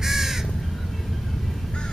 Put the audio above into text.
(no speech)